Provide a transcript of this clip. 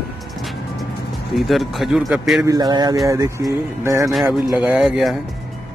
तो इधर खजूर का पेड़ भी लगाया गया है, देखिए नया नया अभी लगाया गया है।